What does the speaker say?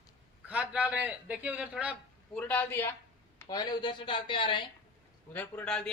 खाद डाल रहे हैं, देखिए उधर थोड़ा पूरा डाल दिया, पहले उधर से डालते आ रहे हैं, उधर पूरा डाल दिया।